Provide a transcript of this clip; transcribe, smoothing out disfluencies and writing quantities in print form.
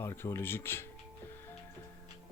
Arkeolojik.